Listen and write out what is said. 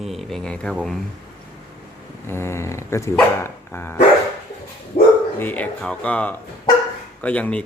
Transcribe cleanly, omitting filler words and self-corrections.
นี่เป็นไงครับผม ก็ถือว่า react เขาก็ยังมี